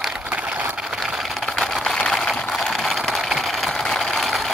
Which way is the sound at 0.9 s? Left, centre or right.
Centre.